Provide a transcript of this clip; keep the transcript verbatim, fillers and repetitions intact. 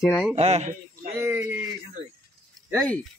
ନାହିଁ। ଏଇ।